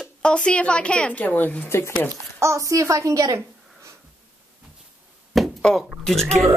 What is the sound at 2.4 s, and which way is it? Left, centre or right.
Speech, right.